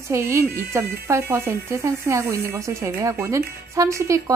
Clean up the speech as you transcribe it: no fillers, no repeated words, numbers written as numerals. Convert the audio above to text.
체인 2.68% 상승하고 있는 것을 제외하고는 30위권.